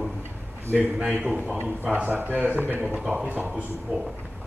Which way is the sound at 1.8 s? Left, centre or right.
Right.